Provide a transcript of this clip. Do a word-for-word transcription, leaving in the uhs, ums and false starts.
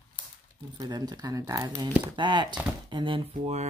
And for them to kind of dive into that. And then for